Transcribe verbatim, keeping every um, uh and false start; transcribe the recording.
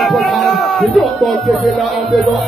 The young boy killer and the.